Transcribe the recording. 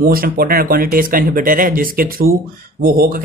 Most important अकोनिटेज का inhibitor है, जिसके थ्रू वो होगा।